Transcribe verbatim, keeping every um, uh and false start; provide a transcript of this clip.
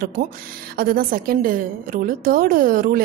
இருக்கும். அதுதான் second rule. Third rule.